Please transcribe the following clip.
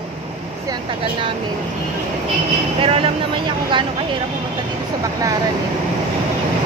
Kasi ang tagal namin. Pero alam naman niya kung gaano kahirap pumunta dito sa Baclaran eh.